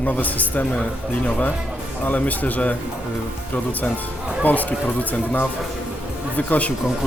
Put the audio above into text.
Nowe systemy liniowe, ale myślę, że polski producent NAV wykosił konkurencję.